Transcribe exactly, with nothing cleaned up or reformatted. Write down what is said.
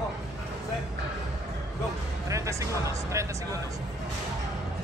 Set. Go. treinta segundos, treinta segundos.